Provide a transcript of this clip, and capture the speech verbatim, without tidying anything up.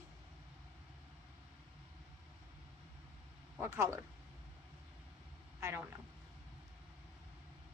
What color? I don't know.